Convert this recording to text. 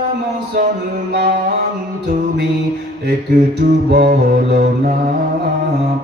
মুসলমান তুমি একটু বলো না।